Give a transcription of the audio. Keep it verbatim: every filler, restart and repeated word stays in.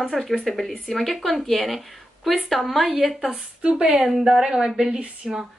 Perché questa è bellissima, che contiene questa maglietta stupenda, raga, ma è bellissima.